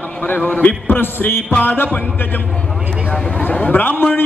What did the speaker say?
విప్ర శ్రీపాద పంకజం. బ్రాహ్మణుడి.